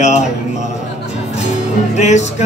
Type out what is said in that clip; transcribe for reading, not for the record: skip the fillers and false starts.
Alma.